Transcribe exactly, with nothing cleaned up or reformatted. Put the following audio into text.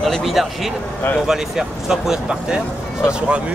Dans les billes d'argile, et on va les faire soit courir par terre, soit sur un mur.